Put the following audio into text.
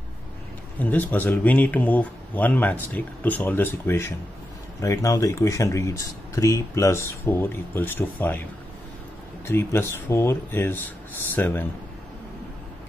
In this puzzle, we need to move one matchstick to solve this equation. Right now the equation reads 3 plus 4 equals to 5. 3 plus 4 is 7.